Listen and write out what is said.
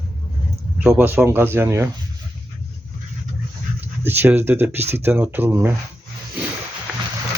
Soba son gaz yanıyor. İçeride de pislikten oturulmuyor.